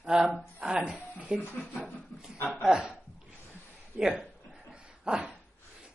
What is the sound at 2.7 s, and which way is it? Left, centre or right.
Speech, centre.